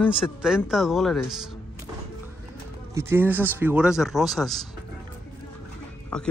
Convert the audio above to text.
En $70. Y tienen esas figuras de rosas. Ok,